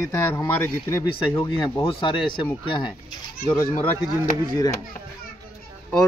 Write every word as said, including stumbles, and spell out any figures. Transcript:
हैं और हमारे जितने भी सहयोगी हैं, बहुत सारे ऐसे मुखिया हैं जो रोज़मर्रा की ज़िंदगी जी रहे हैं। और।